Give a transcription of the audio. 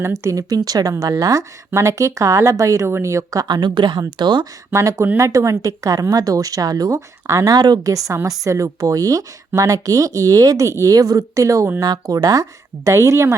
మనం తినిపించడం వల్ల మనకి కాలభైరవుని యొక్క అనుగ్రహంతో మనకున్నటువంటి కర్మ దోషాలు, అనారోగ్య సమస్యలు పోయి మనకి ఏ వృత్తిలో ఉన్నా కూడా ధైర్యం.